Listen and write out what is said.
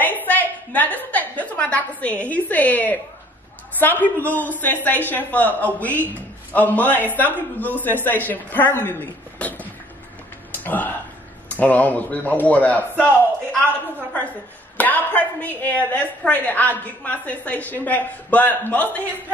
They say, now this is what my doctor said. He said some people lose sensation for a week, a month, and some people lose sensation permanently. Hold on, I almost spit my water out. So it all depends on the person. Y'all pray for me and let's pray that I get my sensation back. But most of his